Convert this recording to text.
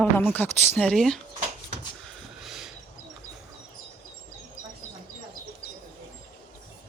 Ablamın kaktüsleri.